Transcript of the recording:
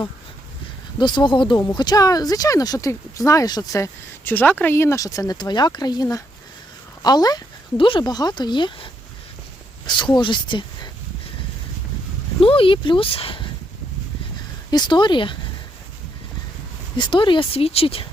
До свого дому. Хоча, звичайно, що ти знаєш, що це чужа країна, що це не твоя країна. Але дуже багато є схожості. Ну і плюс історія. Історія свідчить.